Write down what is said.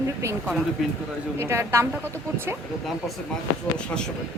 Print করা। Print করা, এই যে এটার দামটা কত পড়ছে? এটার দাম পড়ছে মাত্র 700 টাকা।